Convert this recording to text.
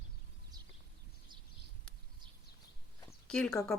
Кілька.